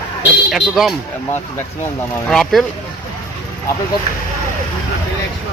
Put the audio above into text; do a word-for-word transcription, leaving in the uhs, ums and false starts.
এত- এত দাম? মাছ ম্যাক্সিমাম দাম। আর আপেল? আপেল কত?